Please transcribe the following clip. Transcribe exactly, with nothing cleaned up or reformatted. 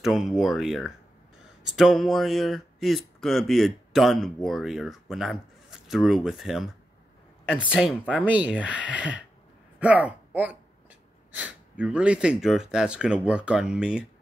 Stone Warrior. Stone Warrior, he's gonna be a done warrior when I'm through with him. And same for me. Oh, what? You really think that's gonna work on me?